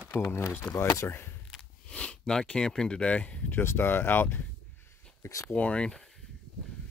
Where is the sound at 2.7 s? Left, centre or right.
Centre.